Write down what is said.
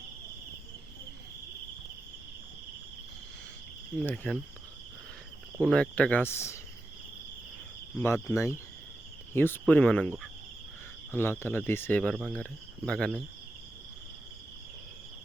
দেখেন কোনো একটা গাছ বাদ নাই, হিউজ পরিমাণ আঙ্গুর আল্লাহ তাআলা দিছে এবার বাগানে।